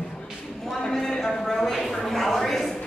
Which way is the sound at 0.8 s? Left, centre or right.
Centre.